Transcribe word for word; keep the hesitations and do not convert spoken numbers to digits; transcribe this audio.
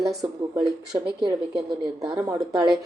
ಸುಬ್ಬು ಬಳಿ ಕ್ಷಮೆ ಕೇಳಬೇಕೆಂದು ನಿರ್ಧಾರ ಮಾಡುತ್ತಾಳೆ.